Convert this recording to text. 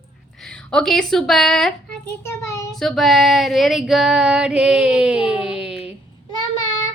Okay, super super, very good. Hey.